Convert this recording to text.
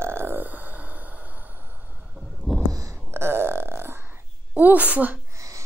Ufa!